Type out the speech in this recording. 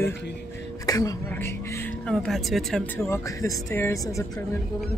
Come on, Rocky. I'm about to attempt to walk the stairs as a pregnant woman.